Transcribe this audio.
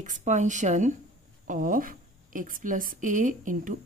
Expansion of x plus a into.